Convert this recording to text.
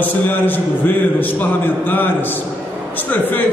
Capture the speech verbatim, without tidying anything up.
Auxiliares de governo, os parlamentares, os prefeitos.